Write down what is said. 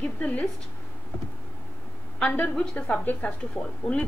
Give the list under which the subject has to fall. Only.